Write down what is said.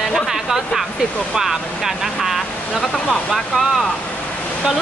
นะคะก็ 30 กว่าๆเหมือนกันนะคะ แล้วก็ต้องบอกว่าก็รู้